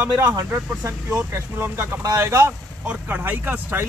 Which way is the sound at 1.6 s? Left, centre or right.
Right.